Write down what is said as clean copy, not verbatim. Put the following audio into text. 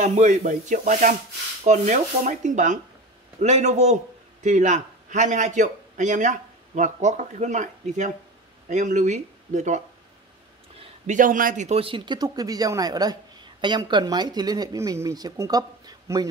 17 triệu 300. Còn nếu có máy tính bảng Lenovo thì là 22 triệu anh em nhé. Và có các cái khuyến mại đi theo. Anh em lưu ý lựa chọn. Video hôm nay thì tôi xin kết thúc cái video này ở đây. Anh em cần máy thì liên hệ với mình, mình sẽ cung cấp. Mình.